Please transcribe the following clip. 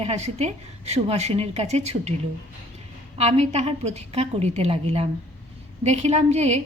হাসিতে সুভাষিণীর কাছে ছুটিল। আমি তাহার প্রতীক্ষা করিতে লাগিলাম। দেখিলাম যে